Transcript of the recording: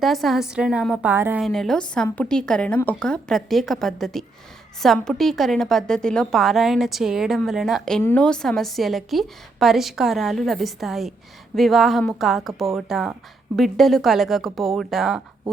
సహస్రనామ పారాయణలో సంపుటీకరణం ఒక ప్రత్యేక పద్ధతి. సంపుటీకరణ పద్ధతిలో పారాయణ చేయడం వలన ఎన్నో సమస్యలకి పరిష్కారాలు లభిస్తాయి. వివాహము కాకపోవుట, బిడ్డలు కలగకపోవుట.